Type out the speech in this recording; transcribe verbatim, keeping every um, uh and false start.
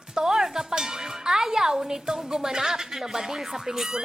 Aktor kapag ayaw nitong gumanap na bading sa pelikula.